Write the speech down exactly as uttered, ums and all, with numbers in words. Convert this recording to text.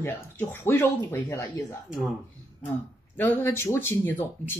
去了，就回收回去了，意思。嗯嗯，然后他求亲戚送，亲。